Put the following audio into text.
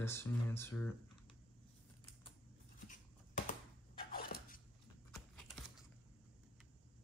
Destiny insert.